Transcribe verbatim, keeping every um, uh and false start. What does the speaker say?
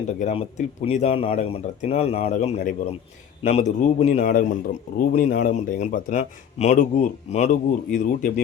என்ற கிராமத்தில் புனிதா நாடக மன்றத்தினால் நாடகம் நடைபெறும். நமது ரூபிணி நாடக மன்றம், ரூபிணி நாடக மன்றம் எங்கன்னு பார்த்தோன்னா மடுகூர். மடுகூர் இது ரூட் எப்படி?